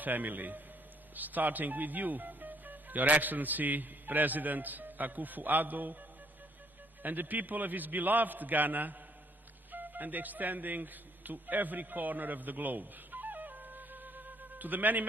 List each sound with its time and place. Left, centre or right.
0.0 s speech: right
7.0 s speech: right
9.7 s music: right